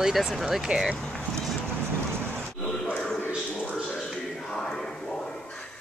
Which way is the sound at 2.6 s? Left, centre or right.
Centre.